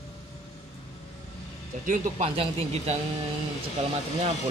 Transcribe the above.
Jadi untuk panjang, tinggi dan segala macamnya.